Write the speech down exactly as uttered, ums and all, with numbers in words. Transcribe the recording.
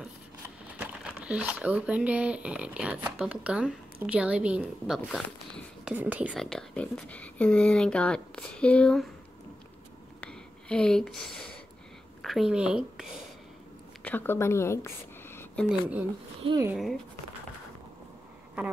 Just opened it, and yeah, it's bubble gum, jelly bean bubble gum. Doesn't taste like jelly beans. And then I got two eggs, cream eggs, chocolate bunny eggs, and then in here, I don't